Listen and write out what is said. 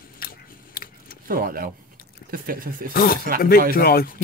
It's alright though. It's a bit dry.